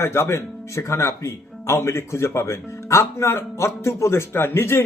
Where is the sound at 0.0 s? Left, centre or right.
Left.